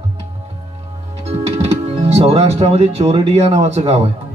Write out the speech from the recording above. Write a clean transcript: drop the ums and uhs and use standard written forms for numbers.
सौराष्ट्रामध्ये चोरडिया नावाचं गाव आहे.